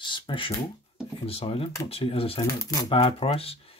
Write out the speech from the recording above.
special inside them. Not too, as I say, not a bad price.